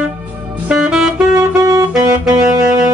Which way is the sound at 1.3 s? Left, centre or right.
Centre.